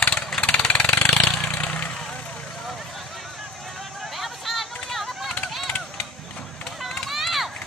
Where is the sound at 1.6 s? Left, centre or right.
Left.